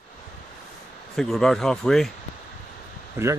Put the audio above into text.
I think we're about halfway. What do you reckon?